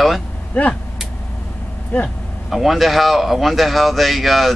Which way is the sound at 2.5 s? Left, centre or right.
Centre.